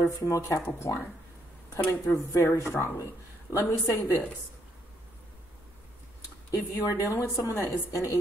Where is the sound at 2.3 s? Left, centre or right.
Left.